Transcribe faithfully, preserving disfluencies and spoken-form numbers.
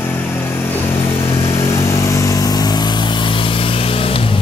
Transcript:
(no speech)